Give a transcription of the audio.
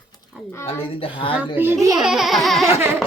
അല്ല, ഇതിന്റെ ഹാൻഡിൽ.